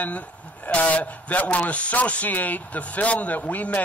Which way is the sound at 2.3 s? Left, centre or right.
Left.